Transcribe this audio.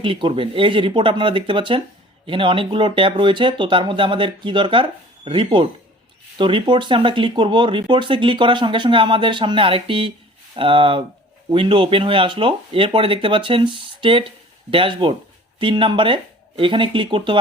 Click করবেন। এই যে রিপোর্ট আপনারা দেখতে পাচ্ছেন, এখানে অনেকগুলো ট্যাব রয়েছে। তো তার মধ্যে আমাদের কি দরকার? রিপোর্ট। তো রিপোর্টসে আমরা ক্লিক করব। রিপোর্টসে ক্লিক করার সঙ্গে সঙ্গে আমাদের সামনে আরেকটি উইন্ডো ওপেন হয়ে আসলো। এরপরে দেখতে পাচ্ছেন স্টেট ড্যাশবোর্ড 3 নম্বরে, এখানে ক্লিক করতে হবে।